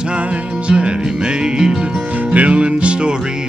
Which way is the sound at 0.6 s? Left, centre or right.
Right.